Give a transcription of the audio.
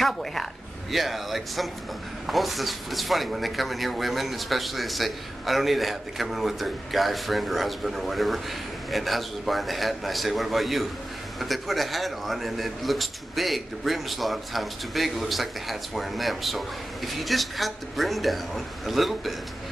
Cowboy hat. Yeah, like some, most of this, it's funny when they come in here, women especially, they say, I don't need a hat. They come in with their guy friend or husband or whatever, and the husband's buying the hat, and I say, what about you? But they put a hat on and it looks too big. The brim's a lot of times too big. It looks like the hat's wearing them. So if you just cut the brim down a little bit,